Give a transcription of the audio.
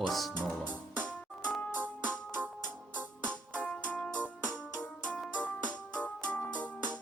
Основа.